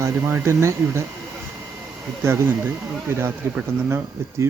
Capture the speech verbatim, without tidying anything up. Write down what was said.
കാര്യമായിട്ട് തന്നെ ഇവിടെ വൃത്തിയാക്കുന്നുണ്ട്. രാത്രി പെട്ടെന്ന് തന്നെ എത്തി.